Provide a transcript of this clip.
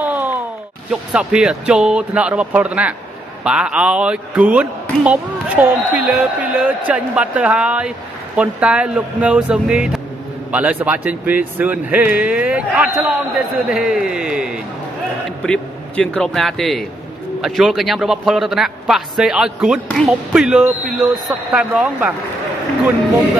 ជុកសភាចូលថ្នាក់របស់ផលរតនៈ ប៉ះឲ្យគួនមុំឈោងពីលើចេញបាត់ទៅហើយ ប៉ុន្តែលោកនៅសងីបាទ លើសបាចេញពីសឿនហេង អត់ឆ្លងទេសឿនហេងប្រៀបជាងក្រុមណាទេ។ ចូលកញ្ញាំរបស់ផលរតនៈ ប៉ះសេឲ្យគួនមុំពីលើសុទ្ធតែម្ដង បាទ គួនមុំ។